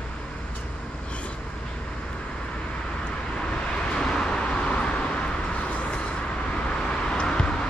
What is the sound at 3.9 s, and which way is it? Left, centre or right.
Vehicle, centre.